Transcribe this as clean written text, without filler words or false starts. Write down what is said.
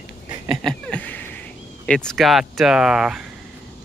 It's got